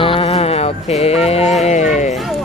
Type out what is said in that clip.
โอเค